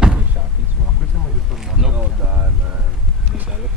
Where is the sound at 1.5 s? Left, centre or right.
Centre.